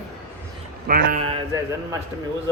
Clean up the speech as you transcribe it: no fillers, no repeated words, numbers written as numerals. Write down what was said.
પણ જે જન્માષ્ટમી.